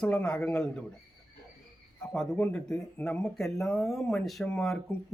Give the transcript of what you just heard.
ഉള്ള നാഗങ്ങളുണ്ട് ഇവിടെ. അപ്പം അതുകൊണ്ടിട്ട് നമുക്കെല്ലാ മനുഷ്യന്മാർക്കും.